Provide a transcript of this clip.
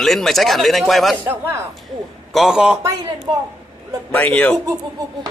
Lên mày xách hẳn lên anh quay phát. Có. Bay lên bom. Bay nhiều.